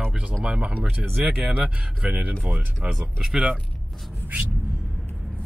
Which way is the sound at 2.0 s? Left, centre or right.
Centre.